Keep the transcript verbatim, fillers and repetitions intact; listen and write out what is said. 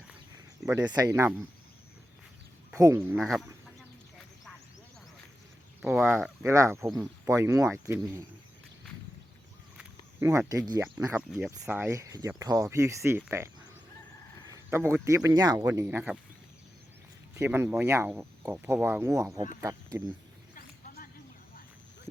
บ่ได้ใส่น้ำ พุ่งนะครับ เพราะว่าเวลาผมปล่อยงัวกินนี่ งัวจะเหยียบนะครับ เหยียบสายเหยียบท่อ พี วี ซี แตก แต่ปกติมันยาวกว่านี้นะครับ ที่มันบ่ยาวก็เพราะว่างัวผมกัดกิน